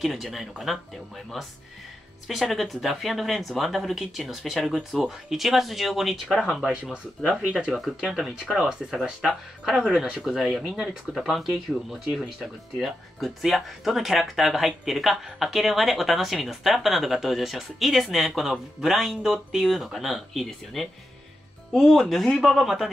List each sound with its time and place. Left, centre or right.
0.0 s speech: centre
6.7 s speech: centre
12.7 s speech: centre
22.3 s speech: centre